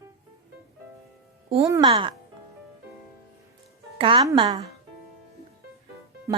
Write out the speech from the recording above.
Uma. Kama.